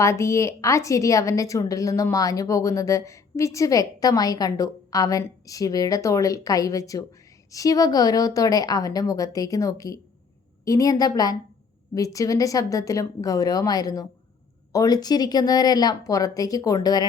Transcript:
പതിയെ ആ ചിരി അവന്റെ ചുണ്ടിൽ നിന്നും മാഞ്ഞു പോകുന്നത് വിച്ചു വ്യക്തമായി കണ്ടു. അവൻ ശിവയുടെ തോളിൽ കൈവച്ചു. ശിവ ഗൗരവത്തോടെ അവന്റെ മുഖത്തേക്ക് നോക്കി. ഇനി എന്താ പ്ലാൻ? വിച്ചുവിന്റെ ശബ്ദത്തിലും ഗൗരവമായിരുന്നു. ഒളിച്ചിരിക്കുന്നവരെല്ലാം പുറത്തേക്ക് കൊണ്ടുവരണം.